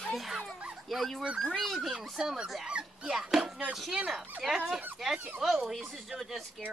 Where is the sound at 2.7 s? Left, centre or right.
Right.